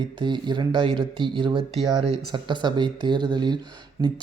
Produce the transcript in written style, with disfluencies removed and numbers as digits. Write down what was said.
2026 சட்டசபை தேர்தலில்.